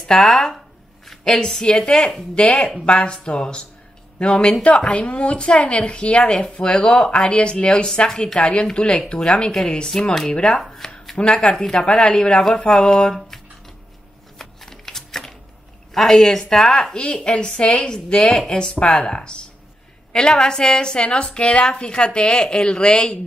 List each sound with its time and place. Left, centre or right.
0.0 s speech: centre
2.3 s a woman's voice: left; by 10.3 s centre
10.8 s a sound: centre
11.1 s a woman's voice: left
14.4 s a sound: centre
15.9 s a woman's voice: centre